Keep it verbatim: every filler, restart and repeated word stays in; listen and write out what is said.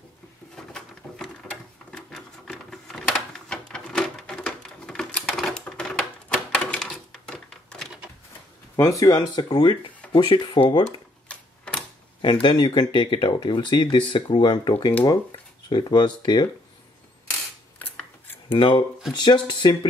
Once you unscrew it, push it forward and then you can take it out. You will see this screw I am talking about. So it was there. Now just simply